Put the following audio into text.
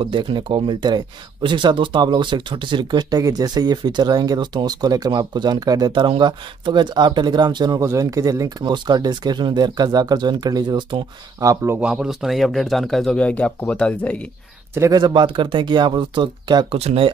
देखने को मिलते रहे। उसी के साथ दोस्तों आप लोगों से एक छोटी सी रिक्वेस्ट है कि जैसे ये फीचर रहेंगे दोस्तों उसको लेकर मैं आपको जानकारी देता रहूँगा। तो गाइस आप टेलीग्राम चैनल को ज्वाइन कीजिए, लिंक उसका डिस्क्रिप्शन में दे रखा, जाकर ज्वाइन कर लीजिए दोस्तों। आप लोग वहाँ पर दोस्तों नई अपडेट जानकारी जो भी आएगी आपको बता दी जाएगी। चलिए गाइस अब बात करते हैं कि यहाँ पर दोस्तों क्या कुछ नए